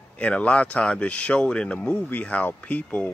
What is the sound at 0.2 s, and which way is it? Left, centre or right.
Speech, centre.